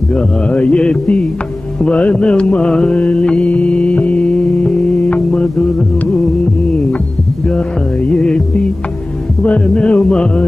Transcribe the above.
గాయతి వనమాలి మధురం గాయతి వనమాలి.